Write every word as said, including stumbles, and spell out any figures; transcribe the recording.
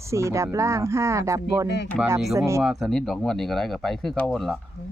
สี่ดับล่างห้าดับบน บ้านนี้ก็ ดับสนิท บ่ว่าสนิทดอกงวดนี้ก็ได้ก็ไปคือเก่าหั่นล่ะ